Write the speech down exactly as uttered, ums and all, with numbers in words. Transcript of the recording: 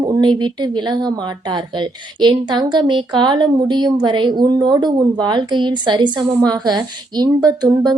உன்னை விட்டு விலக மாட்டார்கள். என் தங்கமே, காலம் முடியும் வரை உன்னோடு உன் வாழ்க்கையில் சரிசமமாக இன்ப துன்ப.